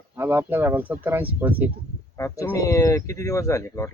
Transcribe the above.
आज आपल्या झाडाला 70-80 पर्सेंट. तुम्ही किती दिवस झाले प्लॉट?